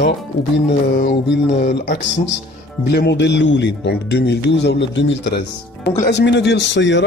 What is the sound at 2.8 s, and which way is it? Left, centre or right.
A man's voice, left.